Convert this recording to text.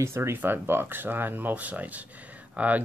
35 bucks on most sites.